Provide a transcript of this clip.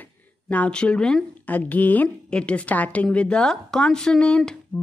Now children, again it is starting with a consonant.